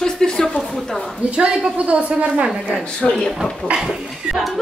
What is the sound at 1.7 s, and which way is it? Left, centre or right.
Speech, right.